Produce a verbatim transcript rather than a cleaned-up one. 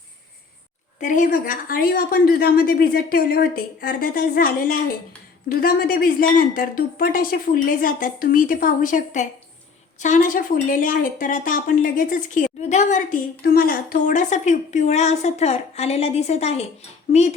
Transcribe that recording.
तर हे बघा, अळीव आपण दुधामध्ये भिजत ठेवले होते, अर्धा तास झालेला आहे. दुधामध्ये भिजल्यानंतर दुप्पट असे फुलले जातात. तुम्ही इथे पाहू शकताय, छान असे फुललेले आहेत. तर आता आपण लगेचच खीर दुधावरती तुम्हाला थोडासा पि पिवळा असा थर आलेला दिसत आहे. मी इथे.